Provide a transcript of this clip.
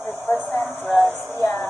100% Rahasia.